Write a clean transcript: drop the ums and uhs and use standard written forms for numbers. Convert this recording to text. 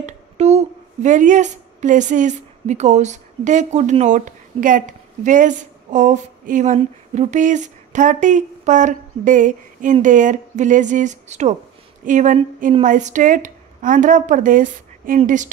To various places because they could not get wage of even rupees 30 per day in their villages. Stop. Even in my state, Andhra Pradesh, in district.